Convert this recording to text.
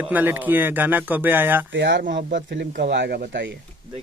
इतना लेट किए हैं, गाना कब आया? प्यार मोहब्बत फिल्म कब आएगा बताइए।